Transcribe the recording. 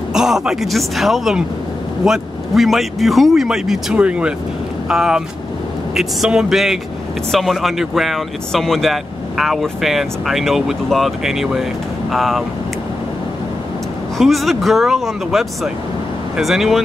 Oh, if I could just tell them what we might be, who we might be touring with. It's someone big, it's someone underground, it's someone that our fans I know would love anyway. Who's the girl on the website? Has anyone